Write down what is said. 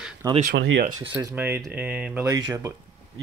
Now this one here actually says made in Malaysia, but